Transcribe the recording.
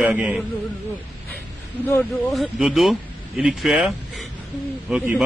A genyen? Dodo. Dodo. Dodo? E li k fè a? Ok.